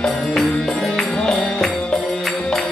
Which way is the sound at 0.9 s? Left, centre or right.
Centre.